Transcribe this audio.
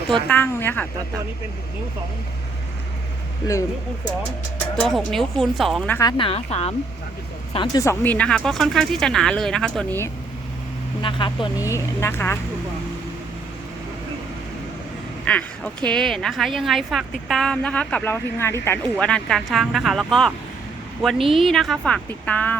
ตัวตั้งเนี่ยค่ะ ตัวตั้ง ตัวนี้เป็น6นิ้ว2 ลืม นิ้วคูณ2 ตัว 6 นิ้วคูณ2นะคะ หนา 3 3.2 3.2 มิลนะคะ ก็ค่อนข้างที่จะหนาเลยนะคะ ตัวนี้นะคะ ตัวนี้นะคะ อ่ะโอเคนะคะ ยังไงฝากติดตามนะคะ กับเราทีมงานดีแตนอู่อนันต์การช่างนะคะ แล้วก็ วันนี้นะคะฝากติดตาม